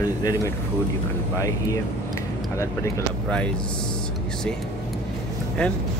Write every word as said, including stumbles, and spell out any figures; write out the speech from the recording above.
Ready-made food you can buy here at that particular price, you see. And.